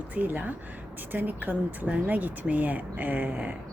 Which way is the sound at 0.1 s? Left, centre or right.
Right.